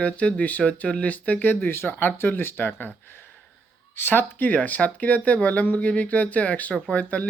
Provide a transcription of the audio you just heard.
হচ্ছে 240 থেকে 248 টাকা। সাতক্ষীরাতে ব্রয়লার মুরগি বিক্রি হচ্ছে 145।